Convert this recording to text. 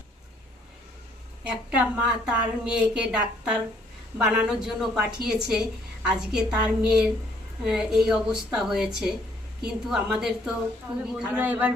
একটা মা তার মেয়েকে ডাক্তার বানানোর জন্য পাঠিয়েছে, আজকে তার মেয়ের এই অবস্থা হয়েছে। কিন্তু আমাদের তো খুবই খারাপ। এবার।